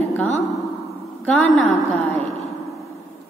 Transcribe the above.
का गाना गाए।